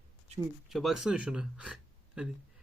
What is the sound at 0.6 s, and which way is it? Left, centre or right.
Speech, centre.